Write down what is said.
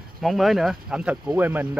Món mới nữa, ẩm thực của quê mình.